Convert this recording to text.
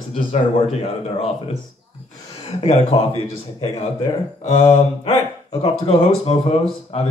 And just started working out of their office. I got a coffee and just hang out there. All right, hook up to go host, mofos.